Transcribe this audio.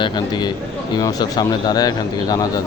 এখান থেকে ইমাম সাহেব সামনে দাঁড়ায় এখান থেকে জানাজা।